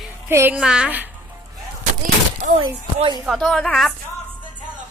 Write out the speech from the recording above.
เพลงมา นี่โอ้ย โอ้ย ขอโทษนะครับ